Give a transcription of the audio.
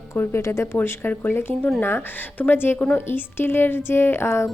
করবে এটাতে পরিষ্কার করলে, কিন্তু না, তোমরা যে কোনো স্টিলের যে